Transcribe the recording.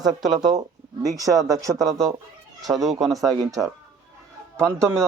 ఆసక్తులతో, దీక్షా దక్షతలతో చదువు కొనసాగించారు. 19.